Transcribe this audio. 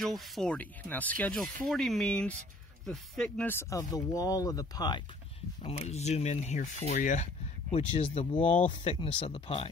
Schedule 40. Now, Schedule 40 means the thickness of the wall of the pipe. I'm going to zoom in here for you, which is the wall thickness of the pipe.